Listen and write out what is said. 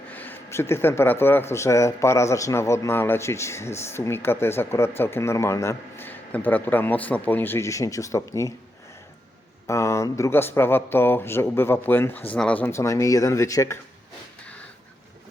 Przy tych temperaturach to, że para zaczyna wodna lecieć z tłumika, to jest akurat całkiem normalne. Temperatura mocno poniżej 10 stopni. A druga sprawa to, że ubywa płyn. Znalazłem co najmniej jeden wyciek.